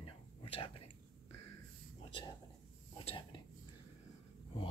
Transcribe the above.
What's happening? What's happening? What's happening?